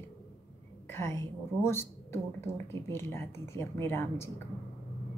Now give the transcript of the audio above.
खाए। वो रोज़ तोड़ तोड़ के बेल लाती थी अपने राम जी को।